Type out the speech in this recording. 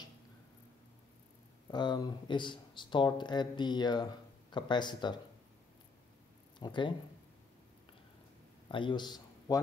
is stored at the capacitor. Okay, I use 1